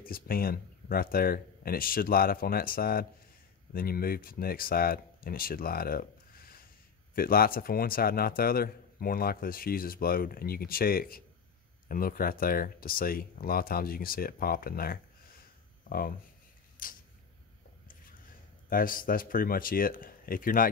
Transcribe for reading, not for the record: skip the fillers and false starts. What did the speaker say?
This pin right there, and it should light up on that side. And then you move to the next side and it should light up. If it lights up on one side, not the other, more than likely this fuse is blowed, and you can check and look right there to see. A lot of times you can see it popped in there. That's pretty much it. If you're not